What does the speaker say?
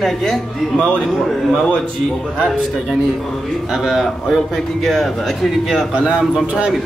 Mewad jî her tiştek, yanî ev oil painting e, ev akrîlîk e, qelem, zam çi hemî.